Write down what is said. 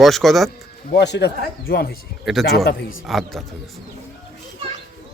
বয়স কয় দাঁত? বয়স এটা জোয়ান হয়েছে। এটা জোয়ান। আট দাঁত হয়ে গেছে। আট দাঁত হয়ে গেছে।